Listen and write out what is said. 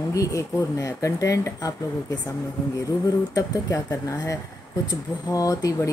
एक और नया कंटेंट आप लोगों के सामने होंगे रूबरू। तब तक क्या करना है, कुछ बहुत ही बड़ी।